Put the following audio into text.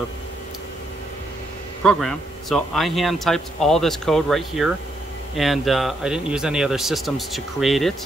program. So I hand typed all this code right here, and I didn't use any other systems to create it.